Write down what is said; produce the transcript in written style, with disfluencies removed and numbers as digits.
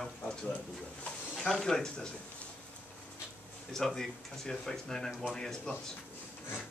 Calculator does it. Calculator does it. Is that the Casio FX991 ES Plus?